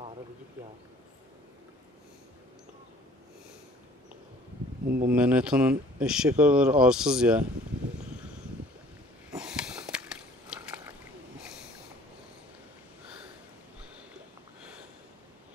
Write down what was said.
Harbi git ya. Bu Manhattan'ın eşek arıları arsız ya.